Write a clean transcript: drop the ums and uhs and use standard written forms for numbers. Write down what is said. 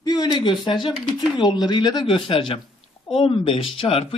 Bir öyle göstereceğim. Bütün yollarıyla da göstereceğim. 15 çarpı